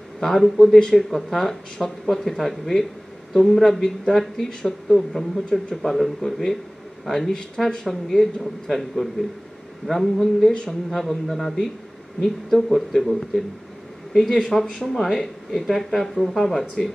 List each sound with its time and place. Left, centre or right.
0.2 s speech: centre
4.5 s speech: centre
4.8 s speech: centre
10.5 s speech: left
10.9 s speech: centre
14.3 s speech: centre